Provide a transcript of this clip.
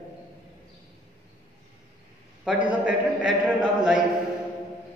What is the pattern? Pattern of life.